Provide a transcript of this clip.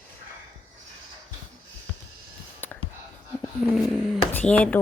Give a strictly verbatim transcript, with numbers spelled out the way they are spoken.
음, 뒤에도.